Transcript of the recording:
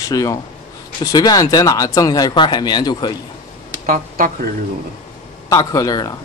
适用，就随便在哪挣下一块海绵就可以。大颗粒这种的。大颗粒的。